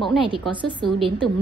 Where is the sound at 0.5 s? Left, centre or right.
Centre.